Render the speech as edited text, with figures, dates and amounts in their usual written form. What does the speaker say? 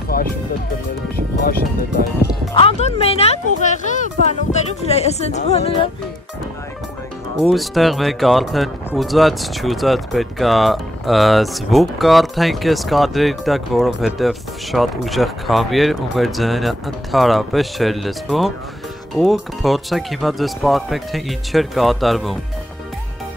Խաշ ուտել կլներ, խաշ ուտել այն։ Անտոն մենակ ուղեղը բան ուտելու վրա է, ասենց բաները։ Ու ստեղ մենք արդեն ուզած չուզած պետք է զվուկ կարդանք այս կադրերի տակ, որովհետև շատ ուժեղ քամի էր ու մեր ձայնը ընդհանրապես չէր լսվում։ Ու կփորձենք հիմա ձեզ պատմենք, թե ինչ էր կատարվում։